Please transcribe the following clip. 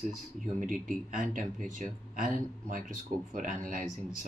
Humidity and temperature, and a microscope for analyzing the